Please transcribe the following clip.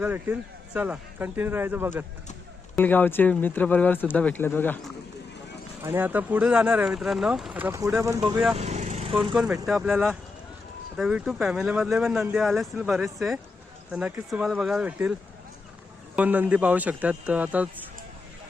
भेटतील. चला, कंटिन्यू राहायचं बघत. गावचे मित्रपरिवार सुद्धा भेटलेत बघा. आणि आता पुढे जाणार आहे मित्रांनो. आता पुढे पण बघूया कोण कोण भेटतं आपल्याला. आता युट्यूब फॅमिलीमधले पण नंदी आले असतील बरेचसे, तर नक्कीच तुम्हाला बघायला भेटतील. दोन नंदी पाहू शकतात. तर आता.